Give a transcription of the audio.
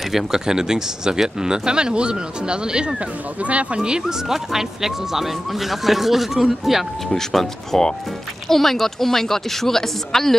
Ey, wir haben gar keine Dings, Servietten, ne? Wir können meine Hose benutzen, da sind eh schon Flecken drauf. Wir können ja von jedem Spot einen Fleck so sammeln und den auf meine Hose tun. Ja. Ich bin gespannt. Boah. Oh mein Gott, oh mein Gott, ich schwöre, es ist alles.